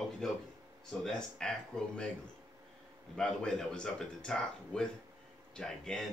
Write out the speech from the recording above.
Okie dokie. So that's acromegaly. And by the way, that was up at the top with gigantism.